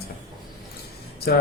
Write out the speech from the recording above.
So.